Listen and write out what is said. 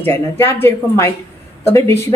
যায় না, যার যেরকম মাইন্ড। তবে বেশি।